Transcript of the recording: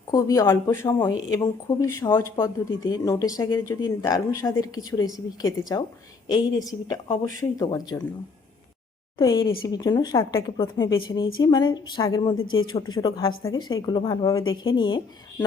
খুবই অল্প সময় এবং খুবই সহজ পদ্ধতিতে নোটে শাকের যদি দারুণ স্বাদের কিছু রেসিপি খেতে চাও, এই রেসিপিটা অবশ্যই তোমার জন্য। তো এই রেসিপির জন্য শাকটাকে প্রথমে বেছে নিয়েছি, মানে শাকের মধ্যে যে ছোট ছোট ঘাস থাকে সেইগুলো ভালোভাবে দেখে নিয়ে।